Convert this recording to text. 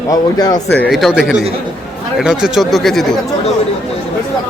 ওইটা আছে, এটাও দেখে নিই। এটা হচ্ছে 14 কেজি দুধ।